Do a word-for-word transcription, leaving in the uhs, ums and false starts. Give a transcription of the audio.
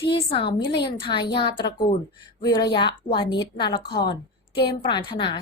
ที่สาวมิลินทายาทตระกูล วิริยะวานิช นละคร เกมปรารถนา